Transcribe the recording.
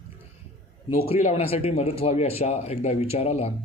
नोकरी लावण्यासाठी मदत व्हावी अशा एकदा विचार आला.